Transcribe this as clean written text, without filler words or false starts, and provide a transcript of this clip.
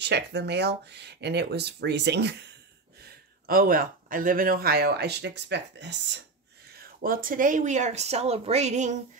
Check the mail, and it was freezing. Oh well, I live in Ohio. I should expect this. Well, today we are celebrating.